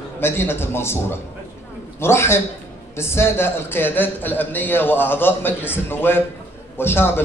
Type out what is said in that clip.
مدينة المنصورة. نرحب بالسادة القيادات الأمنية وأعضاء مجلس النواب وشعب.